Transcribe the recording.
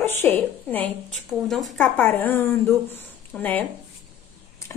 Crochê, né? Tipo, não ficar parando, né?